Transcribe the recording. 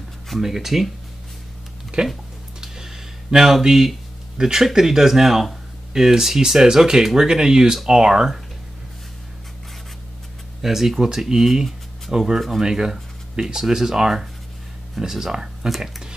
Omega t. Okay. Now the trick that he does now is he says, okay, we're going to use R as equal to E over omega V. So this is R and this is R. Okay.